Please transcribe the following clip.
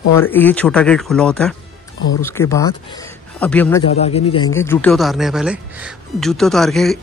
और ये छोटा गेट खुला होता है। और उसके बाद अभी हम ना ज़्यादा आगे नहीं जाएंगे, जूते उतारने हैं पहले, जूते उतार के।